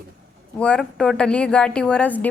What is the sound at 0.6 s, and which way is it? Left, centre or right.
Speech, centre.